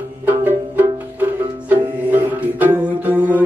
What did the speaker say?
Seki tutu.